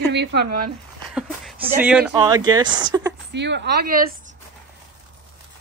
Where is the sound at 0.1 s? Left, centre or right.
Right.